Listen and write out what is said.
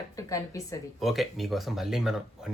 కనిపిస్తుంది. ఓకే, మీకోసం మళ్ళీ మనం.